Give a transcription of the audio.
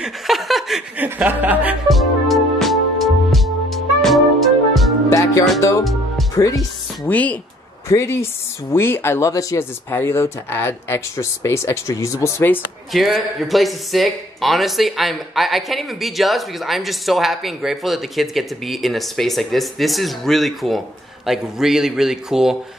Backyard though, pretty sweet. Pretty sweet. I love that she has this patio though to add extra space, extra usable space. Kira, your place is sick. Honestly, I can't even be jealous because I'm just so happy and grateful that the kids get to be in a space like this. This is really cool. Like really, really cool.